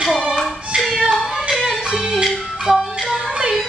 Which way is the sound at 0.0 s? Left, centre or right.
Centre.